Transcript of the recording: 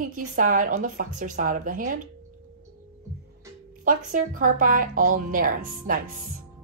Pinky side on the flexor side of the hand. Flexor carpi ulnaris, nice.